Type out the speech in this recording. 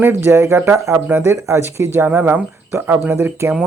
জায়গাটা আপনাদের আজকে জানালাম। তো আপনাদের কেমন